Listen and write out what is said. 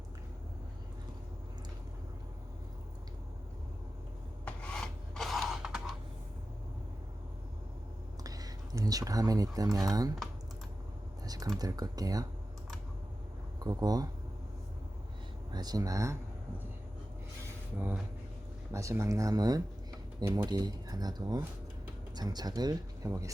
이런 식으로 화면이 뜨면 다시 컴퓨터를 끌게요. 끄고 마지막 남은 메모리 하나도 장착을 해보겠습니다.